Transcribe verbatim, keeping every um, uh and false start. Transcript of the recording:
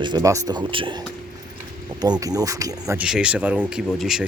Webasto huczy. Oponki nówki na dzisiejsze warunki, bo dzisiaj